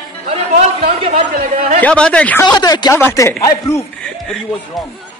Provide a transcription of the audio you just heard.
अरे ball ground के बाहर चला गया है। क्या बात है, क्या बात है, क्या बात है। I proved that you was wrong.